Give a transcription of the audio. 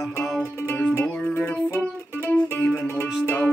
How there's more rare folk, even more stout.